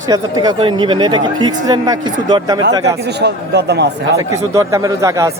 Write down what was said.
80,000 টাকা করে নিবেন। এটা কি ফিক্সড রেট না কিছু দরদামের জায়গা আছে? কিছু দরদাম আছে। আচ্ছা, কিছু দরদামেরও জায়গা আছে।